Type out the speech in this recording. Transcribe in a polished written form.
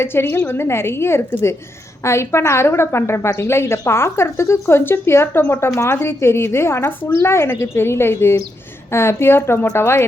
செடிகள் வந்து நிறைய இருக்குது. இப்போ நான் அறுவடை பண்ணுறேன் பார்த்தீங்களா. இதை பார்க்குறதுக்கு கொஞ்சம் பியர் டொமேட்டோ மாதிரி தெரியுது. ஆனால் ஃபுல்லாக எனக்கு தெரியல இது பியர் டொமேட்டோவா.